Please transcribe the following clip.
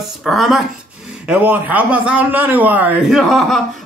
Experiment. It won't help us out in any way.